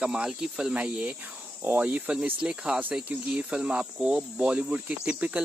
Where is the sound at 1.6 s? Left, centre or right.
Right.